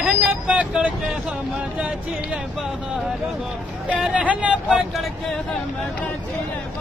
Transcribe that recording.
पकड़ के हम जाइ छियै बाहर हो, रहने पकड़ के हम जाइ छियै।